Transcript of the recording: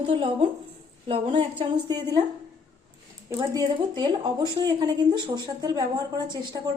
তো লবণও 1 চামচ দিয়ে দিলাম। এবার দিয়ে দেবো তেল। অবশ্যই এখানে কিন্তু সরষের তেল ব্যবহার করার চেষ্টা করবেন।